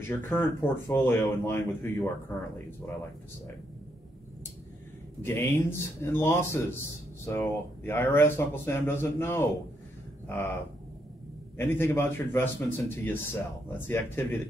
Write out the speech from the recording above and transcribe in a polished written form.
Is your current portfolio in line with who you are currently, is what I like to say. Gains and losses. So the IRS, Uncle Sam doesn't know anything about your investments until you sell. That's the activity that